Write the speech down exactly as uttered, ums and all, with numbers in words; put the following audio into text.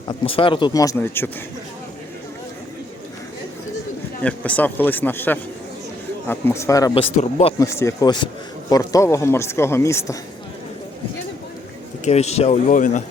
Атмосферу тут можна відчути. Як писав колись наш шеф, атмосфера безтурботності якогось портового морського міста. Таке відчуття у Львові на.